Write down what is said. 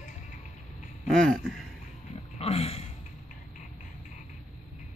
Alright.